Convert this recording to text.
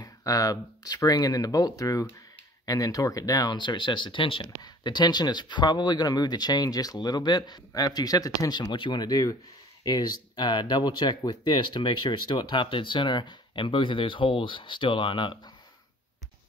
Spring and then the bolt through, and then torque it down so it sets the tension. The tension is probably going to move the chain just a little bit. After you set the tension, what you want to do is double check with this to make sure it's still at top dead center and both of those holes still line up.